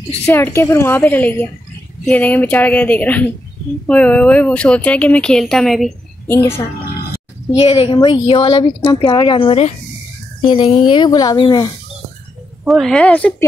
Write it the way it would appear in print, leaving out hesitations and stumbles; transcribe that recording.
उससे हट के फिर वहाँ पे चले गया। ये देखें बेचारा क्या देख रहा है, ओए ओए ओए, वो सोच रहा है कि मैं खेलता मैं भी इनके साथ। ये देखें भाई, ये वाला भी कितना प्यारा जानवर है। ये देखें, ये भी गुलाबी में है और है ऐसे।